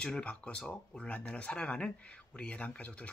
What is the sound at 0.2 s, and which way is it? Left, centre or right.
Speech, left.